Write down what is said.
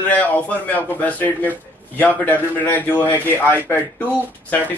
रहा है ऑफर में आपको बेस्ट रेट में यहाँ पे टैबलेट मिल रहा है जो है कि iPad 2।